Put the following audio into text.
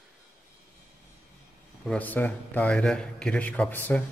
Burası daire giriş kapısı.